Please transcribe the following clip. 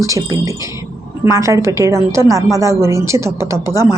చెప్పింది. మాట్లాడి పెట్టేయడంతో నర్మదా గురించి తప్పు తప్పుగా.